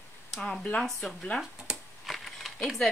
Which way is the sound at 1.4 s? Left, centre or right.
Centre.